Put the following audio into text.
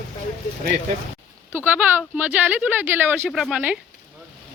तुका भाव, मजा आली तुला गेल्या वर्षीप्रमाणे?